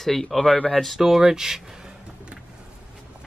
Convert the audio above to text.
Of overhead storage.